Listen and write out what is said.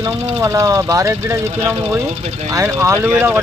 వాళ్ళ భార్యకు కూడా చెప్పినాము పోయి, ఆయన వాళ్ళు కూడా.